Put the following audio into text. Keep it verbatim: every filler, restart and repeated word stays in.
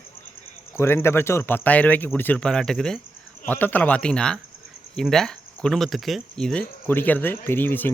குறைந்தபட்சம் ஒரு பத்தாயிரம் ரூபாய்க்கு குடிச்சிருப்பாராட்டுக்குது. மொத்தத்தில் பார்த்தீங்கன்னா இந்த குடும்பத்துக்கு இது குடிக்கிறது பெரிய விஷயம்.